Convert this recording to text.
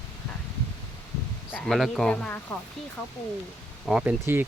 ค่ะ แต่ มะละกอ อันนี้จะมาขอที่เขาปลูก อ๋อเป็นที่